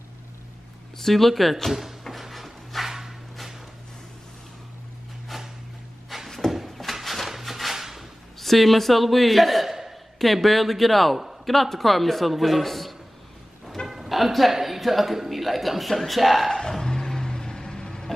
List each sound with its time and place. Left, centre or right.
0.9 s speech: centre
2.0 s drawer open or close: centre
6.0 s a sound: centre
7.7 s drawer open or close: centre
8.4 s a man's voice: centre
16.4 s vehicle: centre